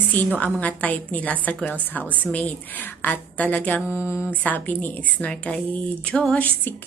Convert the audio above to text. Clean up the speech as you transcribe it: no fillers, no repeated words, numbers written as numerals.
Sino ang mga type nila sa girls housemate. At talagang sabi ni Isner kay Josh, si